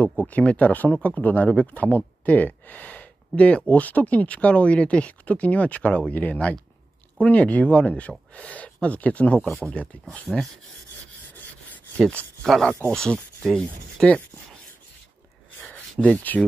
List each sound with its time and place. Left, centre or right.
0.2 s speech: left
10.3 s speech: centre
12.9 s speech: centre
15.6 s a sound: left